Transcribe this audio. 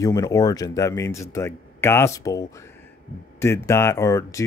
Human origin. That means the gospel did not, or